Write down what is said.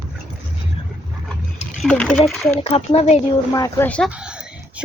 Direkt şöyle kapla veriyorum arkadaşlar.